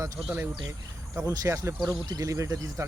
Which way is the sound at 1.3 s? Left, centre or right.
Right.